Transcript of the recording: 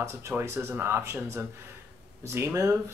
Lots of choices and options, and Z-moves.